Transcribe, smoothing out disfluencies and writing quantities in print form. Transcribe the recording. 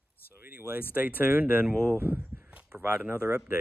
So anyway, stay tuned and we'll provide another update.